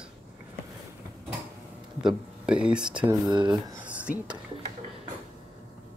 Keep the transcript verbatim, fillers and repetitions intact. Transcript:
The base to the seat.